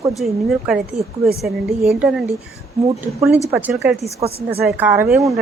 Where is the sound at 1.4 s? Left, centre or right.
Centre.